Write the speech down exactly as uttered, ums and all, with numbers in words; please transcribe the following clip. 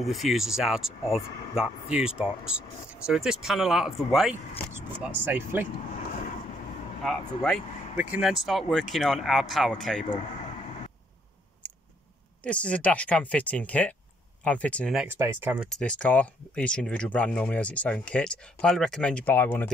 The fuses out of that fuse box. So with this panel out of the way, let's put that safely out of the way, we can then start working on our power cable. This is a dash cam fitting kit. I'm fitting an Nextbase camera to this car. Each individual brand normally has its own kit. Highly recommend you buy one of these.